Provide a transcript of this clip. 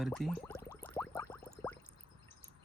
वरती.